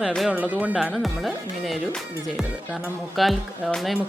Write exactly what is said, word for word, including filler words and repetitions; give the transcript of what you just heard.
റവ ഉള്ളതുകൊണ്ടാണ് നമ്മൾ ഇങ്ങനെ ഒരു ഇത് ചെയ്തത്. കാരണം മുക്കാൽ ഒന്നേ.